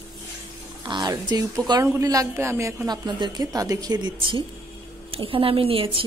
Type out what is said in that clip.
আর যে উপকরণগুলি লাগবে আমি এখন আপনাদেরকে তা দেখিয়ে দিচ্ছি। এখানে আমি নিয়েছি